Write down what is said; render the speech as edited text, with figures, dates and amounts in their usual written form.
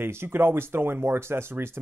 You could always throw in more accessories to